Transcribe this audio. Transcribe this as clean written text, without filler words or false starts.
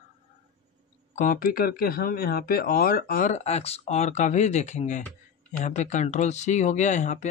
Copy करके हम यहाँ पे और XOR का भी देखेंगे। यहाँ पे कंट्रोल C हो गया, यहाँ पे।